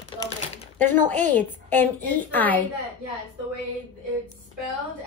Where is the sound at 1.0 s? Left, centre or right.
Right.